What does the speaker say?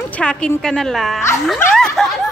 Tsakin ka na lang.